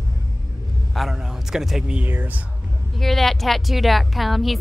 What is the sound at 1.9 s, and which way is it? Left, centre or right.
Speech, right.